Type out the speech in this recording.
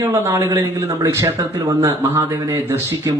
ഇനിയുള്ള നാളുകളിലെങ്കിലും നമ്മൾ ഈ ക്ഷേത്രത്തിൽ വന്ന് മഹാദേവനെ ദർശിക്കും.